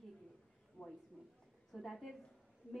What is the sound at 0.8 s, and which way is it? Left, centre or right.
Speech, left.